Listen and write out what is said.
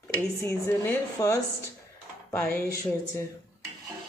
এই সিজনের ফার্স্ট পায়েস হয়েছে।